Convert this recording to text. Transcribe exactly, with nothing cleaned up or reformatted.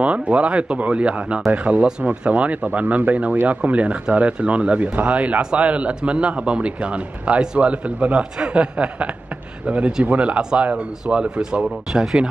وراها يطبعوا لي إياها هنا. هاي خلصهم بثواني، طبعا ما مبينة وياكم لأن اختاريت اللون الأبيض. فهاي العصاير اللي اتمناها بأمريكا أنا، هاي سوالف البنات لما يجيبون العصاير والسوالف ويصورون. شايفين؟